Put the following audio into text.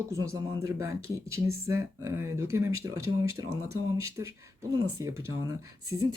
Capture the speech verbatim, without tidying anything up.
Çok uzun zamandır belki içini size e, dökememiştir, açamamıştır, anlatamamıştır. Bunu nasıl yapacağını, sizin